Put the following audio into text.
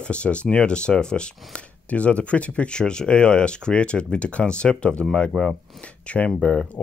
Surfaces near the surface. These are the pretty pictures AI has created with the concept of the magma chamber.